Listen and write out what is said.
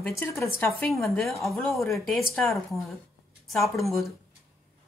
வச்சிருக்கிற ஸ்டஃபிங் வந்து அவ்வளோ ஒரு டேஸ்ட்டாக இருக்கும் அது சாப்பிடும்போது.